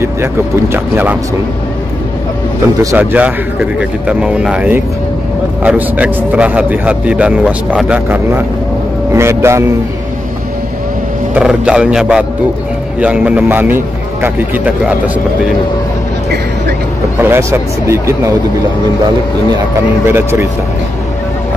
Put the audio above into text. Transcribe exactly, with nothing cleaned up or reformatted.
Ya, ke puncaknya langsung. Tentu saja ketika kita mau naik harus ekstra hati-hati dan waspada karena medan terjalnya batu yang menemani kaki kita ke atas seperti ini. Kepeleset sedikit, naudzubillah min dzalik, ini akan beda cerita.